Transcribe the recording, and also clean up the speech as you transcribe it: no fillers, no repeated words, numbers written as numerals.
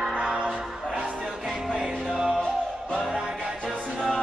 But I still can't pay it though. But I got just enough.